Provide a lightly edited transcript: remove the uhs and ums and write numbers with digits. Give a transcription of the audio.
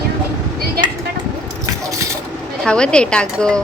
हवं ते टाक ग.